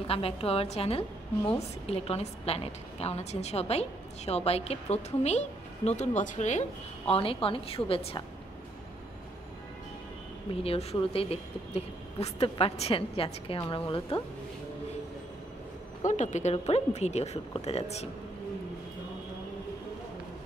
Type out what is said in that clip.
Welcome back to our channel Mous Electronics Planet. কেমন আছেন সবাই? সবাইকে প্রথমেই নতুন বছরের অনেক অনেক শুভেচ্ছা। ভিডিওর শুরুতেই দেখে বুঝতে পারছেন যে আজকে আমরা মূলত কোন টপিকের উপরে ভিডিও শ্যুট করতে যাচ্ছি।